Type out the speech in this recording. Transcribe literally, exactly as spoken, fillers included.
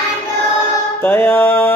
तया.